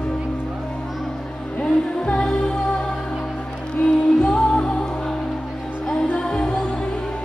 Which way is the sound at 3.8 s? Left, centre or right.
Left.